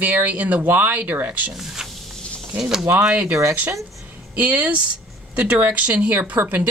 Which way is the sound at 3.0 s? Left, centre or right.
Right.